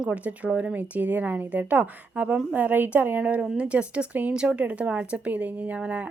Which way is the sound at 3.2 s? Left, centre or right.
Centre.